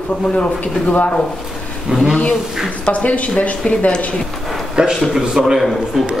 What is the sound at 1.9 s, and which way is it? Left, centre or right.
Speech, centre.